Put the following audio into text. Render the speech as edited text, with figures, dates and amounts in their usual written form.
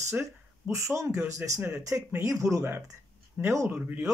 Bu son gözdesine de tekmeyi vuruverdi. Ne olur biliyor